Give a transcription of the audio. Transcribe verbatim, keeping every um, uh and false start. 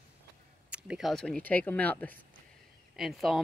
Because when you take them out and thaw